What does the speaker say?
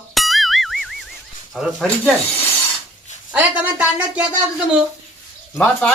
હવે ફરી જાય ને. અરે તમે તારને જ કહેતા હતો તમે. માર.